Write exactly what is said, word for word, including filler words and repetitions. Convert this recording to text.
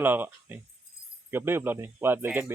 เรานี่เกือบลืมแล้วนี่ว่าเลยจักเดือน.